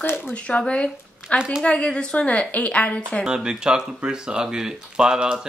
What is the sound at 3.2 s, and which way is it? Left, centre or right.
Speech, centre.